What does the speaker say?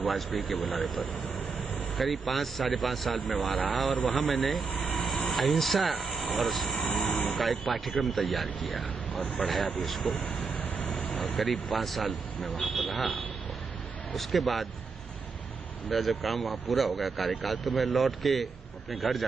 वाजपेयी के बुलावे पर। करीब 5-5.5 साल में वहाँ रहा और वहाँ मैंने अहिंसा और का एक पाठ्यक्रम तैयार किया और पढ़ाया भी उसको। और करीब 5 साल मैं वहाँ पर रहा। उसके बाद मेरा जब काम वहाँ पूरा हो गया कार्यकाल, तो मैं लौट के अपने घर जा।